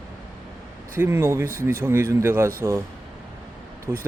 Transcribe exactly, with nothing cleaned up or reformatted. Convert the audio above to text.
팀 로빈슨이 정해준 데 가서 도시락.